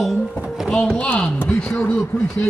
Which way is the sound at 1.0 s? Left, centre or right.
Left.